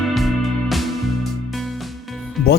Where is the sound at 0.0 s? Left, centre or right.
Centre.